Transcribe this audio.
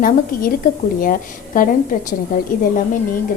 நமக்கு இருக்கக்கூடிய கடன் பிரச்சனைகள் இதெல்லாமே நீங்க.